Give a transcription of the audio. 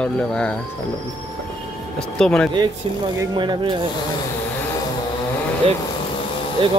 यस्तो बनाइ एकछिनमा एक महिना पनि एक।